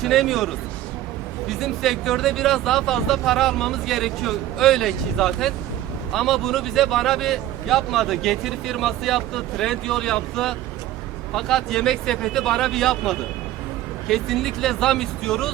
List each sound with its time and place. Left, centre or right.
0.0 s speech: centre